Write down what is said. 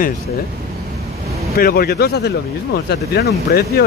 ¿Eh? Pero porque todos hacen lo mismo, o sea, te tiran un precio.